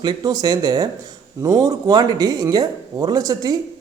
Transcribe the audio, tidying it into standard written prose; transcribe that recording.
ஸ்ப்ளிட்டும் சேர்ந்து 100 குவான்டிட்டி இங்கே 1 லட்சத்தி.